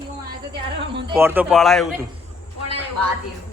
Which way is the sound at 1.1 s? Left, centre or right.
Centre.